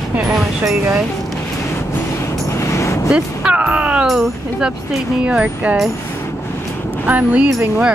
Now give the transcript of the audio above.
Here, I'm going to show you guys. This, oh, is upstate New York, guys. I'm leaving work.